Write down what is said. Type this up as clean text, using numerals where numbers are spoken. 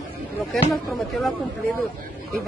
Lo que él nos prometió lo ha cumplido. Y